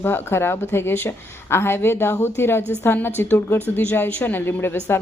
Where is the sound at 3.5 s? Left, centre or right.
Left.